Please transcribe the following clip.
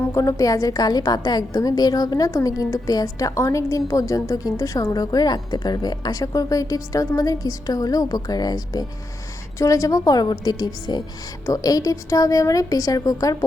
কোনো পেঁয়াজের কালি পাতা একদমই বের হবে না। তুমি কিন্তু পেঁয়াজটা অনেক দিন পর্যন্ত কিন্তু সংগ্রহ করে রাখতে পারবে। আশা করবো এই টিপসটাও তোমাদের কিছুটা হলেও উপকারে আসবে। চলে যাব পরবর্তী টিপসে। তো এই টিপসটা হবে আমার প্রেশার কুকার।